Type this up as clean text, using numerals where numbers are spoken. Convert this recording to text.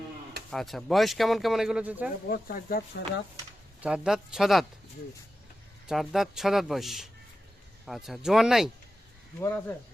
আচ্ছা, বয়স কেমন কেমন এগুলো চাচা? 4 দাঁত 6 দাঁত। 4 দাঁত 6 দাঁত, 4 দাঁত 6 দাঁত বয়স। আচ্ছা, জোয়ান নাই? জোয়ান আছে।